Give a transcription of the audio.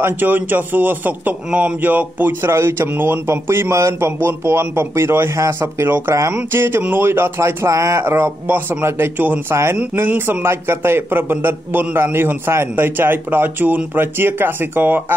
អញ្ជើញចុះសួរសុខទុក្ខនាំយកពូជស្រូវចំនួន 79,750 គីឡូក្រាម ជាជំនួយដ៏ថ្លៃថ្លារបស់សម្ដេចតេជោហ៊ុនសែន និងសម្ដេចកតិព្រឹទ្ធបណ្ឌិតប៊ុនរ៉ានីហ៊ុនសែន ទៅចែកផ្ដល់ជូនប្រជាកសិករ។